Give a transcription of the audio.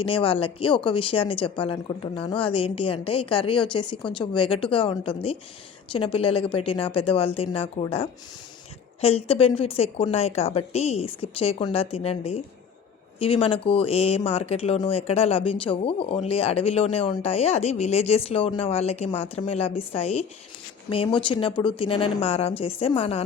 తినే వాళ్ళకి ఒక విషయాన్ని చెప్పాలనుకుంటున్నాను. అదేంటి అంటే, ఈ కర్రీ వచ్చేసి కొంచెం వెగటుగా ఉంటుంది. చిన్నపిల్లలకి పెట్టినా పెద్దవాళ్ళు తిన్నా కూడా హెల్త్ బెనిఫిట్స్ ఎక్కువ ఉన్నాయి కాబట్టి స్కిప్ చేయకుండా తినండి. ఇవి మనకు ఏ మార్కెట్లోనూ ఎక్కడా లభించవు, ఓన్లీ అడవిలోనే ఉంటాయి. అది విలేజెస్లో ఉన్న వాళ్ళకి మాత్రమే లభిస్తాయి. మేము చిన్నప్పుడు తిననని మారాం చేస్తే మా నాన్న.